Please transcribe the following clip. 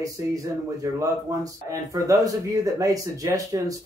Season with your loved ones. And for those of you that made suggestions